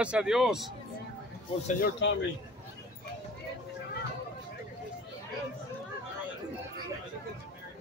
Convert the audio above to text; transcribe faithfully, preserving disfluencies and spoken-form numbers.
Gracias a Dios por el señor Tommy.